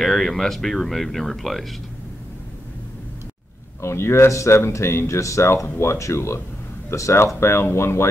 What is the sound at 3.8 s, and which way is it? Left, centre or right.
Speech, left.